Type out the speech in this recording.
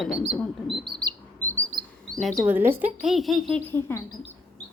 అంటూ ఉంటుంది. లేకపోతే వదిలేస్తే కై కై కై కై అంటుంది.